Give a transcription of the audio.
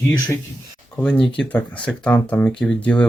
Тішить. Коли Нікіта сектантам, які відділили.